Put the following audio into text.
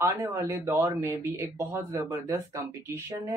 आने वाले दौर में भी एक बहुत ज़बरदस्त कंपटीशन है।